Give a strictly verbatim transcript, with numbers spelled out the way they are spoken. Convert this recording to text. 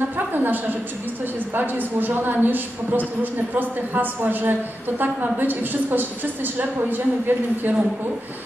Naprawdę nasza rzeczywistość jest bardziej złożona niż po prostu różne proste hasła, że to tak ma być i wszystko, wszyscy ślepo idziemy w jednym kierunku.